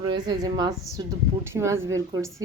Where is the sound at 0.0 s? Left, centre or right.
Centre.